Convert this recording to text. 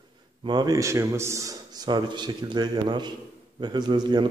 Mavi ışığımız sabit bir şekilde yanar ve hızlı hızlı yanıp.